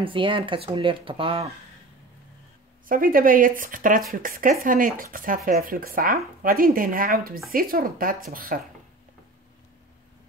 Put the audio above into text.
مزيان كتولي رطبه. صافي دابا هي تسقطرات في الكسكاس، هاني طلقتها في القصعه، غادي ندهنها عاود بالزيت وردها تبخر.